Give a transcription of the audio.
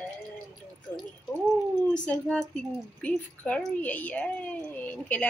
Luto ni Host ang ating beef curry. Ayan. Kailangan